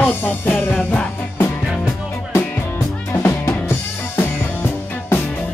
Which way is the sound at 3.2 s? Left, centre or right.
Left.